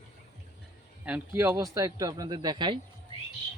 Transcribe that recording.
এখন কি অবস্থা একটু আপনাদের দেখাই।